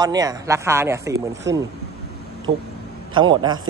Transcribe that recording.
เนี่ยราคาเนี่ย40,000ขึ้น ทุกทั้งหมดนะ